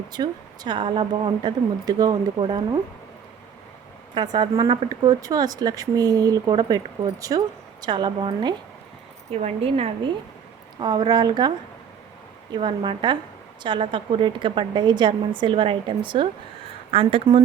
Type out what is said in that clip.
చాలా బాగుంటుంది, ముద్దుగా ఉంది కూడాను. ప్రసాదం అన్న పెట్టుకోవచ్చు, అష్టలక్ష్మీలు కూడా పెట్టుకోవచ్చు. చాలా బాగున్నాయి. ఇవండి నావి ఓవరాల్గా ఇవన్నమాట. చాలా తక్కువ రేటుకి పడ్డాయి German silver items. అంతకుముందు.